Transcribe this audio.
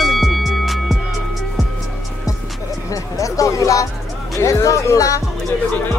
Let's go, Eli. Let's go, Eli.